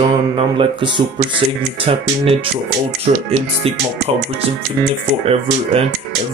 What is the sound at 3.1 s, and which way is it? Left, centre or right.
Speech, right.